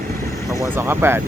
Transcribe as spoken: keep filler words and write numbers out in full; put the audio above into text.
ขบวน สองห้าแปด